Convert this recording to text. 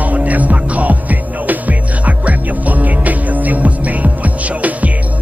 As my coffin open, I grab your fucking neck 'cause it was made for choking.